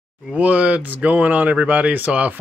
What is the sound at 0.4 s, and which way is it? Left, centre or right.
Speech, right.